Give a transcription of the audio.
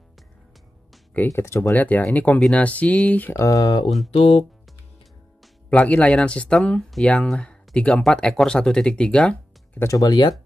Oke, kita coba lihat ya. Ini kombinasi untuk plugin layanan sistem yang 34 ekor 1.3. Kita coba lihat.